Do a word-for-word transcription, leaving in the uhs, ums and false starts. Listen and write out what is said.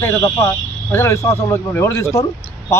అయితే తప్ప ప్రజల విశ్వాసంలోకి మనం ఎవరు తీసుకోరు.